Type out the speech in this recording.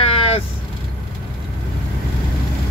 Yes.